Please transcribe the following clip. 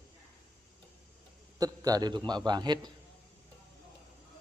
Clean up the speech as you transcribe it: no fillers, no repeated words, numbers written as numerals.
Tất cả đều được mạ vàng hết.